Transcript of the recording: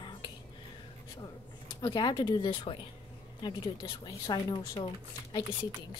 Okay. So, okay, I have to do this way. I have to do it this way so I know, so I can see things.